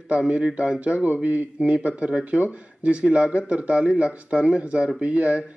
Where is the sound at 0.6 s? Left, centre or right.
Right.